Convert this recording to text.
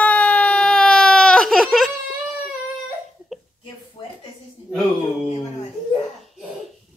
Qué fuerte es ese niño, qué barbaridad.